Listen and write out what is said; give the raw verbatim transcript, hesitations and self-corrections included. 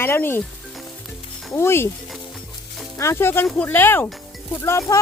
แล้วนี่ อุ้ย เอาช่วยกันขุดเร็ว ขุดรอพ่อ